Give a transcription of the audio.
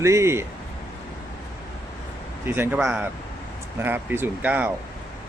ลี่400,000กว่าบาท นะครับ ปี 09